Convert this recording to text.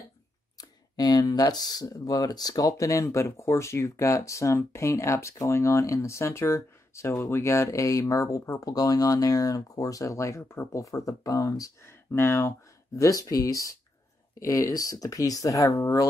And that's what it's sculpted in, but of course you've got some paint apps going on in the center. So we got a marble purple going on there, and of course a lighter purple for the bones. Now, this piece is the piece that I really